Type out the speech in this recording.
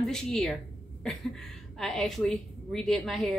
This year, I actually redid my hair.